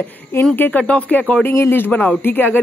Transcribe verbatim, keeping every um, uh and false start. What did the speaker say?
इनके cut off के according ही list बनाओ, ठीक है। अगर।